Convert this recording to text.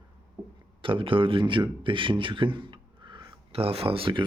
Tabi dördüncü, beşinci gün daha fazla.